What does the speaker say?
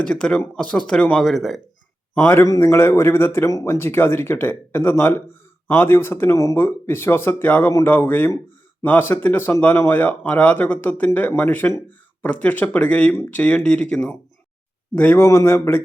ചിത്തരും അസ്വസ്ഥരുമാകരുത്. ആരും നിങ്ങളെ ഒരുവിധത്തിലും വഞ്ചിക്കാതിരിക്കട്ടെ. എന്തെന്നാൽ ആ ദിവസത്തിനു മുമ്പ് വിശ്വാസത്യാഗമുണ്ടാവുകയും നാശത്തിന്റെ സന്താനമായ അരാജകത്വത്തിന്റെ മനുഷ്യൻ പ്രത്യക്ഷപ്പെടുകയും ചെയ്യേണ്ടിയിരിക്കുന്നു. ദൈവമെന്ന്.